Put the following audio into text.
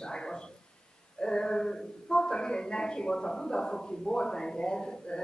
Kaptam én egy meghívót a Budafoki Bornegyed.